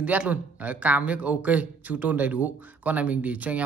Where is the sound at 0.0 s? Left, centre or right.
Centre.